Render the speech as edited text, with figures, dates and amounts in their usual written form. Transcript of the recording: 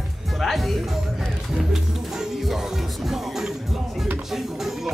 What I did. These all just.